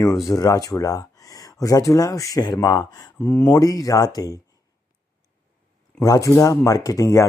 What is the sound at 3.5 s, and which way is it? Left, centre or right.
Speech, left.